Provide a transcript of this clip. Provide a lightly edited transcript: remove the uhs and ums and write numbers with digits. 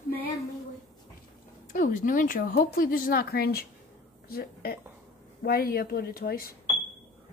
Manly. Oh, his new intro. Hopefully this is not cringe. Why did he upload it twice?